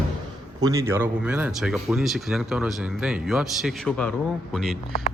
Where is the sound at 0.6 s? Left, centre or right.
Centre.